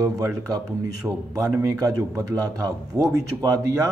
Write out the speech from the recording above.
World cup 1992 का जो बदला था वो भी चुका दिया।